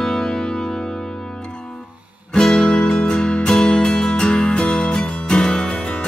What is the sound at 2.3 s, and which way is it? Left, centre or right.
Music, centre.